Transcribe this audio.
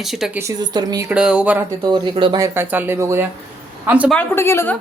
80% शिजूस तर मी इकडं उभा राहते, तोवर तिकडं बाहेर काय चाललंय बघू द्या. आमचं बाळ कुठं गेलं ग?